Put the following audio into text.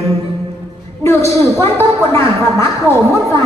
Được sự quan tâm của Đảng và Bác Hồ muôn vàn.